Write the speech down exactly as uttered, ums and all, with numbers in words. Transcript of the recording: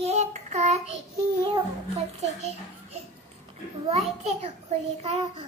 ये ये ऊपर से वाइट है और ये काला।